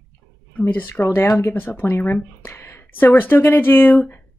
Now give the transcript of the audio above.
Let me just scroll down and give myself plenty of room. So we're still going to do